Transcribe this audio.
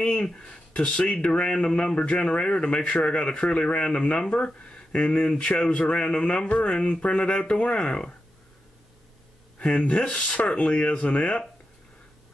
To seed the random number generator to make sure I got a truly random number, and then chose a random number and printed out the winner. And this certainly isn't it.